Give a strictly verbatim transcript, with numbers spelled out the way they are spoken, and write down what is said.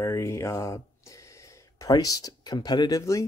Very uh, priced competitively.